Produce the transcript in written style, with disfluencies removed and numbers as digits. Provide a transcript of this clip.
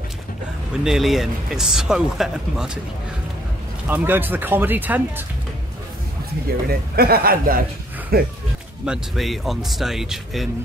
We're nearly in. It's so wet and muddy. I'm going to the comedy tent. You're in it. No. Meant to be on stage in